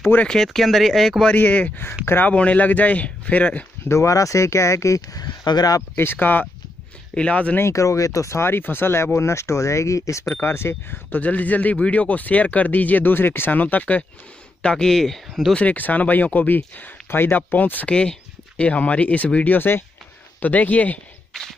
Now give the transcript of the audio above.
पूरे खेत के अंदर एक बार ये ख़राब होने लग जाए, फिर दोबारा से क्या है कि अगर आप इसका इलाज नहीं करोगे तो सारी फसल है वो नष्ट हो जाएगी इस प्रकार से। तो जल्दी जल्दी वीडियो को शेयर कर दीजिए दूसरे किसानों तक, ताकि दूसरे किसान भाइयों को भी फ़ायदा पहुंच सके ये हमारी इस वीडियो से। तो देखिए।